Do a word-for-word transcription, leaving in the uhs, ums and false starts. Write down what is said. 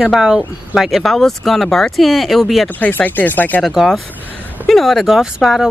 About like if I was gonna bartend, it would be at a place like this, like at a golf, you know, at a golf spot or